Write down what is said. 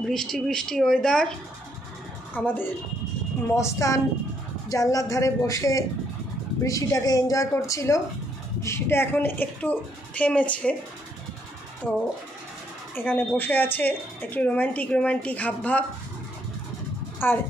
বৃষ্টি বৃষ্টি ওয়েদার, আমাদের মস্তান জানলার ধারে বসে বৃষ্টিটাকে এনজয় করছিল। বৃষ্টিটা এখন একটু থেমেছে, তো এখানে বসে আছে, একটু রোমান্টিক রোমান্টিক হাবভাব। আর